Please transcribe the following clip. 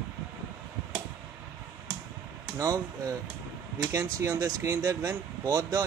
Now we can see on the screen that when both the